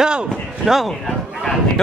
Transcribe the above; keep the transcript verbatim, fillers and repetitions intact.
No, no.